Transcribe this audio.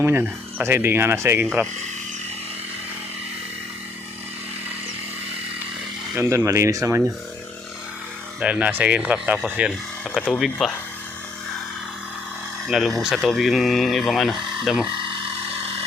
Mo niyan. Kasi di nga na second crop. Yun doon, malinis naman yun. Dahil na second crop, tapos yun, nagkatubig pa. Nalubog sa tubig yung ibang ano, damo.